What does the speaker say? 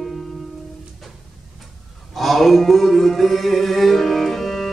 आओ गुरुदेव।